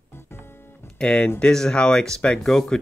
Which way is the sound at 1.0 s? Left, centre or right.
Centre.